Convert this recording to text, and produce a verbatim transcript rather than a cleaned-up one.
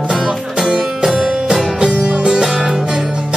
(no speech)